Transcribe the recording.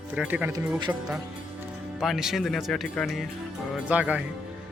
तर या ठिकाणी तुम्ही बघू शकता, पाणी शेंदण्याचं या ठिकाणी जागा आहे.